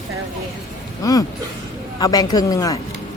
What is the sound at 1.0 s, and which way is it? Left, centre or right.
Speech, centre.